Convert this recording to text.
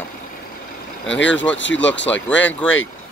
And here's what she looks like. Ran great.